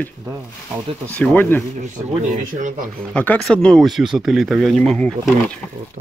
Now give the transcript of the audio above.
Да. А вот это сегодня? Старый, видишь, сегодня вечером на танковый. А как с одной осью сателлитов, я не могу вкурить?